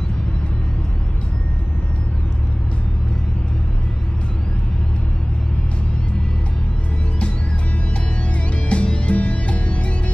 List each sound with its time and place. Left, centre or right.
8.6 s music: left